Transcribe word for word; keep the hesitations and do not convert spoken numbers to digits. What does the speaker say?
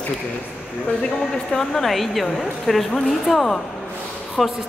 Parece como que esté abandonadillo, ¿eh? Pero es bonito. Jo, si.